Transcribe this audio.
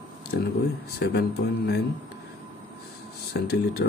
তেনেকৈ 7.9 চেণ্টিলিটাৰ।